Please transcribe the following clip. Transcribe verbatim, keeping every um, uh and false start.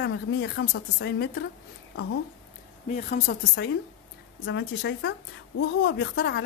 مية وخمسة وتسعين متر اهو، مية وخمسة وتسعين زي ما انت شايفه. وهو بيختار على.